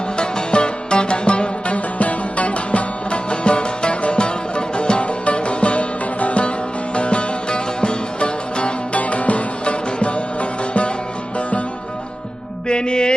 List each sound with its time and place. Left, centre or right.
0.2 s music: left
9.0 s music: left
12.6 s music: left